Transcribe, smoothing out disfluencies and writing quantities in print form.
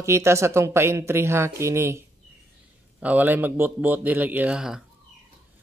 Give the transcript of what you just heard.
Kita sa tong pa-entry ha kini. Walay magbot-bot dilag ilaha.